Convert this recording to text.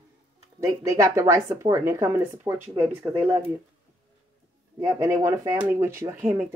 They got the right support, and they're coming to support you, babies, because they love you. Yep, and they want a family with you. I can't make